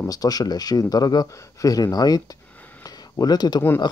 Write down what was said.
15 ل 20 درجة فهرنهايت، والتي تكون.